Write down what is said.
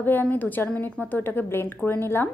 তবে আমি 2-4 মিনিট মতো এটাকে ব্লেন্ড করে নিলাম।